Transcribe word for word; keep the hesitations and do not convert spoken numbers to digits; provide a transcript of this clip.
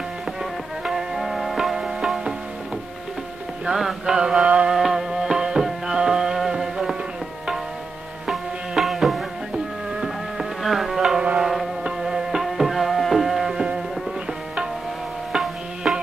ना गवा। ना।